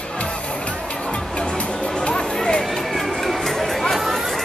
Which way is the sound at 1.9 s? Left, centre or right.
Left.